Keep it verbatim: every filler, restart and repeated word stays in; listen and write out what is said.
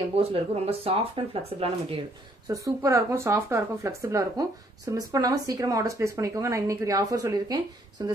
எம்போஸ்ல இருக்கும். ரொம்ப soft and ஃபிளெக்சிபிளான material. So சூப்பராக இருக்கும், சாஃப்டாக இருக்கும், ஃபிளெக்சிபிளாக இருக்கும். ஸோ மிஸ் பண்ணாமல் சீக்கிரமாக ஆர்டர்ஸ் பிளேஸ் பண்ணிக்கோங்க. நான் இன்னைக்கு ஒரு ஆஃபர் சொல்லியிருக்கேன். ஸோ இந்த.